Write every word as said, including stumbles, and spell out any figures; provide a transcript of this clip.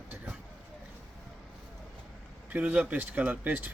টাকা। ফিরোজা paste colour, paste.